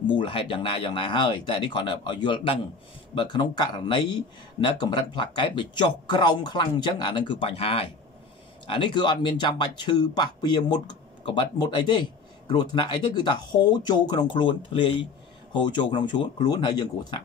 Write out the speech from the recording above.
មូលហេតុយ៉ាងណាយ៉ាងណាហើយ តែនេះគ្រាន់តែឲ្យយល់ដឹង បើក្នុងករណីនៅកម្រិតផ្លាកែតវាចុះក្រោមខ្លាំងអញ្ចឹង អានឹងគឺបញ្ហាហើយ។ អានេះគឺអត់មានចាំបាច់ឈឺប៉ះពៀមុតកបិតមុតអីទេ គ្រោះថ្នាក់អីទេ គឺថាហូរចូលក្នុងខ្លួន ធ្លាយហូរចូលក្នុងខ្លួន ហើយយើងគ្រោះថ្នាក់។